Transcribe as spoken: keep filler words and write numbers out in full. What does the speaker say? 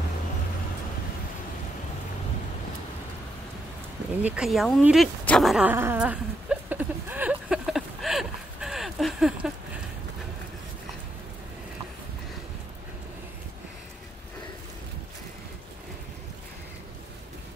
멜리카 야옹이를 잡아라.